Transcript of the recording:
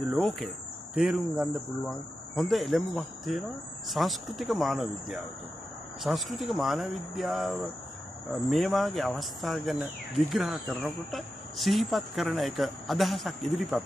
ලෝකය තේරුම් ගන්න පුළුවන් හොඳ එළඹුමක් තියෙනවා සංස්කෘතික මානව විද්‍යාව තුළ. සංස්කෘතික මානව විද්‍යාව මේ වාගේ අවස්ථා ගැන විග්‍රහ කරනකොට සිහිපත් කරන එක අදහසක් ඉදිරිපත්.